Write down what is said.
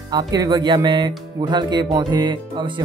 आपके भी बगिया में गुड़हल के पौधे अवश्य।